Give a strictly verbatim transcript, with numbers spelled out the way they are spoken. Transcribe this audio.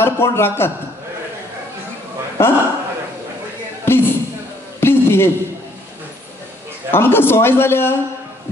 पण राखात. हा, please please behave. आमकां संवय जाल्या.